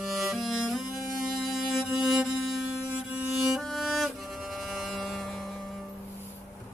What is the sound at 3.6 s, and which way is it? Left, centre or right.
Music, centre.